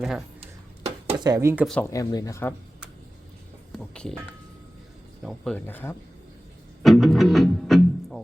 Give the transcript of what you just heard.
นะฮะ กระแสวิ่งเกือบ 2 แอมป์เลยนะครับ โอเค ลองเปิดนะครับ